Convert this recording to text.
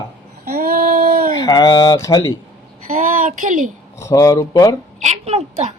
হা খালি। হা খালি। খর উপর এক নোক্তা।